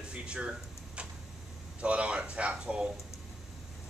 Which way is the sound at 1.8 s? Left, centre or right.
Right.